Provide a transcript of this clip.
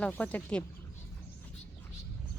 เราก็จะเก็บ